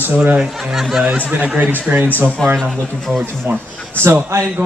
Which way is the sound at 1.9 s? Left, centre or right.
Right.